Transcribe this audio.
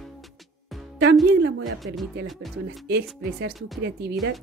También la moda permite a las personas expresar su creatividad.